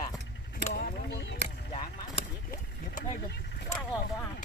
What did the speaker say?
บ่มี ยางมันเก็บ ลากออกบ่อ่ะ